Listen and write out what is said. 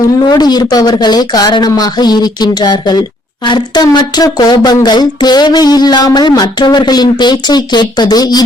உன்னோடு இருப்பவர்களே காரணமாக இருக்கின்றார்கள். அர்த்தமற்ற கோபங்கள், தேவையில்லாமல் மற்றவர்களின் பேச்சை கேட்பது.